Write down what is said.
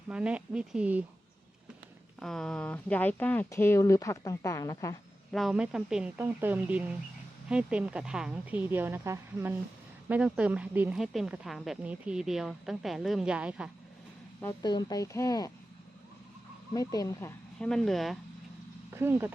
มาแนะวิธี ย้ายก้าเคลหรือผักต่างๆนะคะ เราไม่จำเป็นต้องเติมดินให้เต็มกระถางทีเดียวนะคะ มันไม่ต้องเติมดินให้เต็มกระถางแบบนี้ทีเดียว ตั้งแต่เริ่มย้ายค่ะ เราเติมไปแค่ ไม่เต็มค่ะ ให้มันเหลือ ครึ่งกระ